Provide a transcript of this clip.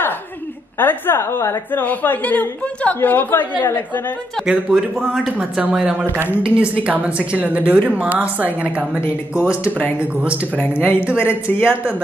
Alexa, oh അലക്സനെ of ആക്കിയില്ലേ? Of ആക്കിയില്ലേ അലക്സനെ? ഇതിപ്പോ ഒരുപാട് മച്ചാന്മാർ നമ്മൾ കണ്ടിന്യൂസ്ലി കമന്റ് സെക്ഷനിൽ വന്നിട്ട് ഒരു മാസം ഇങ്ങനെ കമന്റ് ചെയ്യുന്നുണ്ട്, ghost prank ghost prank. ഞാൻ ഇതുവരെ ചെയ്യാത്ത എന്താ?